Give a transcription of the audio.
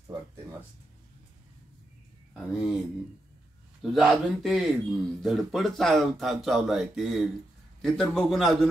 वाटते मस्त. आणि तुझं अजून ते धडपड चालू आहे, ते ते तर बघून अजून.